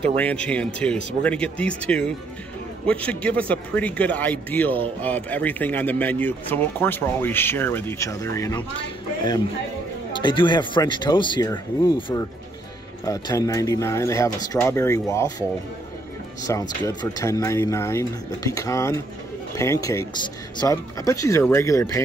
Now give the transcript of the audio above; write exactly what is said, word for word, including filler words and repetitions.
The ranch hand too. So we're gonna get these two, which should give us a pretty good idea of everything on the menu. So of course we'll always share with each other, you know. And they do have French toast here. Ooh, for uh, ten ninety-nine. They have a strawberry waffle. Sounds good for ten ninety-nine. The pecan pancakes. So I, I bet these are regular pancakes.